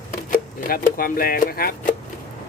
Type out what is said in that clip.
นี่ครับดูความแรงนะครับ